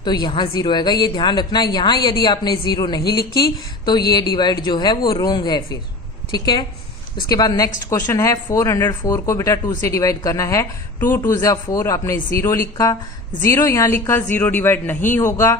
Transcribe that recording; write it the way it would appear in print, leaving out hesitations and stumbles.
तो यहाँ 0 आएगा। ये ध्यान रखना, यहाँ यदि आपने 0 नहीं लिखी तो ये डिवाइड जो है वो रॉन्ग है फिर, ठीक है। उसके बाद नेक्स्ट क्वेश्चन है 404 को बेटा 2 से डिवाइड करना है। 2 2 ज़ा 4, आपने 0 लिखा, 0 यहाँ लिखा, 0 डिवाइड नहीं होगा।